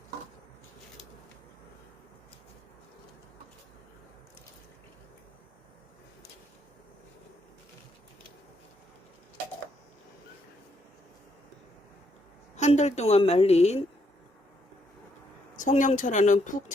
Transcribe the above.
한 달 동안 말린 성냥차라는 푹.